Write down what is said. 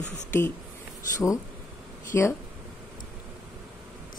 50. So here.